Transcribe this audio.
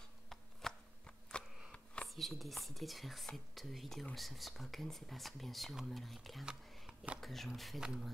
Si j'ai décidé de faire cette vidéo en soft spoken, c'est parce que bien sûr on me le réclame et que j'en fais de moins.